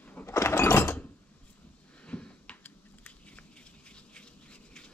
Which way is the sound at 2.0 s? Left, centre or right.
Left.